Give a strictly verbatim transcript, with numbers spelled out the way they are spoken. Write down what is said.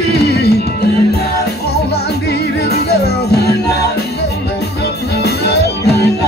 All I need is love. Love, love, love, love, love.